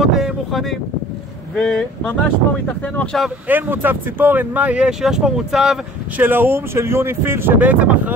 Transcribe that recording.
מוכנים. וממש פה מתחתנו עכשיו אין מוצב ציפורן, מה יש? יש פה מוצב של האו"ם, של יוניפיל, שבעצם אחראי.